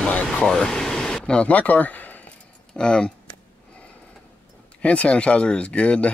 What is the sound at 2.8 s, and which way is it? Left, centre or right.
Speech, centre.